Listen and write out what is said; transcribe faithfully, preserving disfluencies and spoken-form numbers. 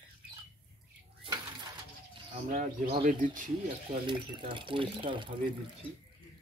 আমরা যেভাবে দিচ্ছি অ্যাকচুয়ালি সেটা পরিষ্কারভাবে দিচ্ছি।